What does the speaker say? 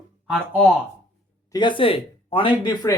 আর অ, ঠিক আছে, অনেক ডিফারেন্ট।